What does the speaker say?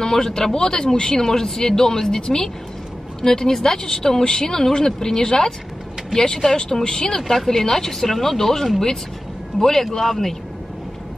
Может работать, мужчина может сидеть дома с детьми, но это не значит, что мужчину нужно принижать. Я считаю, что мужчина так или иначе все равно должен быть более главный.